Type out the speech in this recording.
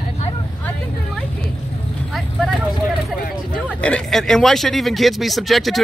I think they might be. But I don't think that has anything to do with this. And why should even kids be subjected to